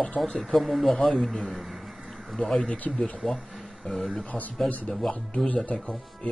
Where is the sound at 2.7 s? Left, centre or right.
Left.